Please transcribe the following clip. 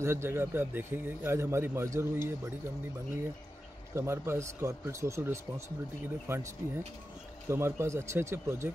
हर जगह पे आप देखेंगे कि आज हमारी मर्जर हुई है, बड़ी कंपनी बनी है, तो हमारे पास corporate social responsibility के लिए फंड्स भी हैं, तो हमारे पास अच्छे अच्छे प्रोजेक्ट।